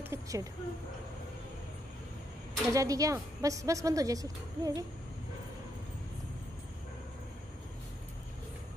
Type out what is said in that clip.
चिड़ बजा दी क्या? बस बस बंद हो जैसी। नहीं।